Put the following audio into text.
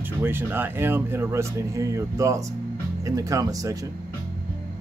Situation. I am interested in hearing your thoughts in the comment section.